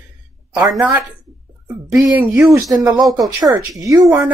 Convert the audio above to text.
are not being used in the local church, you are